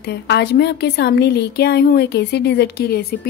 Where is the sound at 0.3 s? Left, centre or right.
Left.